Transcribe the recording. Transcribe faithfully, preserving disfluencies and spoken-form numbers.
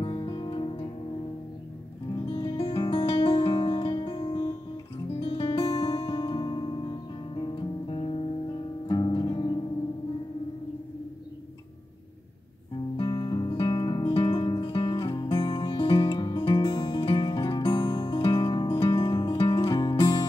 (no speech)